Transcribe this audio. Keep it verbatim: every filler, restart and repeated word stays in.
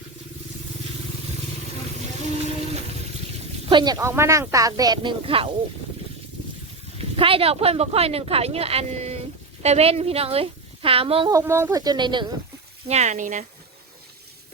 เพิ่นอยากออกมานั่งตากแดดหนึ่งเขา ใครดอกเพิ่นบ่ค่อยหนึ่งเขาเนี่ยอัน แต่เว้นพี่น้องเอ้ยหาโมงหกโมงเพิ่นจนได้หนึ่งหญ้านี่นะ